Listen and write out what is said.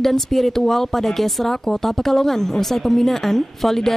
Dan spiritual pada Gesra Kota Pekalongan usai pembinaan, validasi.